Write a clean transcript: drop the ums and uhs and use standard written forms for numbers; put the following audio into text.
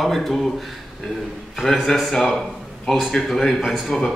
Mamy tu prezesa Polskie Koleje Państwowe,